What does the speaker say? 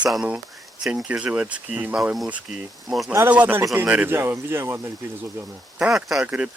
Sanu, cienkie żyłeczki, małe muszki. Można liczyć No ale ładne na porządne ryby. lipienie widziałem ładne lipienie złowione. Tak, ryb.